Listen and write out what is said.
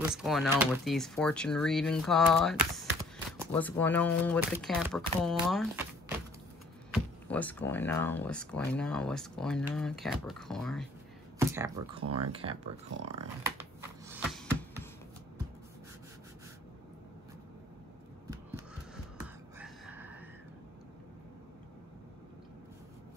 What's going on with these fortune reading cards? What's going on with the Capricorn? What's going on? What's going on? What's going on, Capricorn? Capricorn, Capricorn.